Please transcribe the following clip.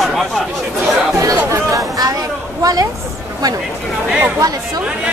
A ver, ¿cuál es? Bueno, o cuáles son.